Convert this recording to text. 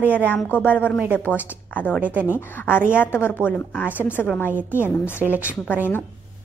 Ramgopal വർമ്മയുടെ post. അതോടെ തന്നെ അറിയാത്തവർ പോലും ആശംസകളുമായി എത്തിയെന്നും ശ്രീലക്ഷ്മി പറയുന്നു.